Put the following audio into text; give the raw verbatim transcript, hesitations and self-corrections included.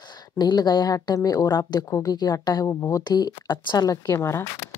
नहीं लगाया है आटे में। और आप देखोगे कि आटा है वो बहुत ही अच्छा लग के हमारा।